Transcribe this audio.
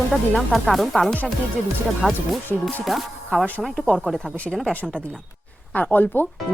দিলাম তার কারণ পালং শাক দিয়ে যে লুচিটা ভাজবো সেই লুচিটা খাওয়ার সময় একটু কড়কড়ে থাকবে, সেই জন্য বেসনটা দিলাম। আর অল্প।